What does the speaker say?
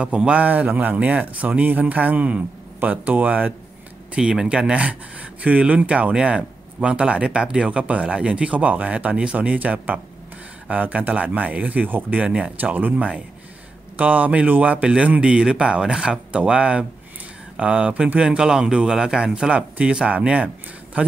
ผมว่าหลังๆเนี่ย Sony ค่อนข้างเปิดตัว ทีเหมือนกันนะ คือรุ่นเก่าเนี่ยวางตลาดได้แป๊บเดียวก็เปิดแล้ว อย่างที่เขาบอกนะตอนนี้ Sony จะปรับ การตลาดใหม่ก็คือ 6 เดือนเนี่ยจะออกรุ่นใหม่ ก็ไม่รู้ว่าเป็นเรื่องดีหรือเปล่านะครับ แต่ว่า เพื่อนๆก็ลองดูกันแล้วกันสำหรับ T3 เนี่ยเท่า